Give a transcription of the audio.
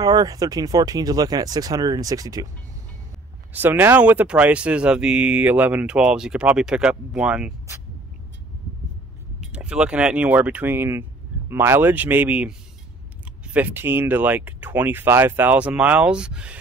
13, 14s, you're looking at 662. So now with the prices of the 11 and 12s, you could probably pick up one. If you're looking at anywhere between mileage, maybe 15 to like 25,000 miles.